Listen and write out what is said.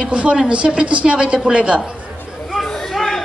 Микрофони, не се притеснявайте, колега.